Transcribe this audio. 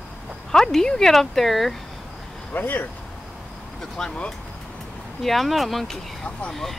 How do you get up there? Right here. You can climb up. Yeah, I'm not a monkey. I'll climb up.